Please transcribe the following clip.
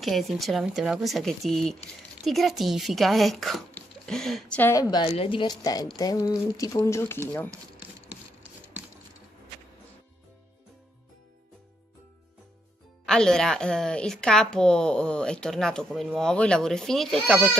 Che sinceramente è una cosa che ti gratifica, ecco. Cioè è bello, è divertente, è tipo un giochino. Allora, il capo è tornato come nuovo, il lavoro è finito, il capo è